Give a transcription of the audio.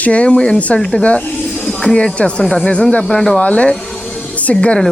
Shame ఇన్సల్ట్గా create చేస్తుంటారు. నిజం చెప్పాలంటే వాళ్ళే సిగ్గరులు.